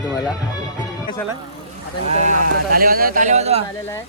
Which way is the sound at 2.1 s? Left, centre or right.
Right.